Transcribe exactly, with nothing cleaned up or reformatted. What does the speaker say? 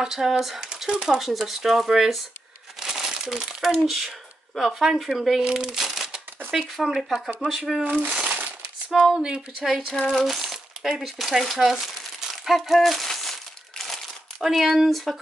Tomatoes, two portions of strawberries, some French, well, fine trim beans, a big family pack of mushrooms, small new potatoes, baby potatoes, peppers, onions for